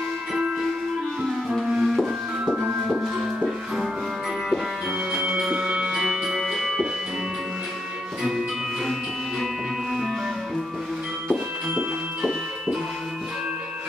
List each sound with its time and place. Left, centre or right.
1.5 s music: centre
3.2 s music: right
5.1 s music: right; by 6.9 s centre
12.2 s music: centre